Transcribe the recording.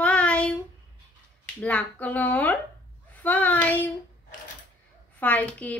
5, black color 5. 5 के।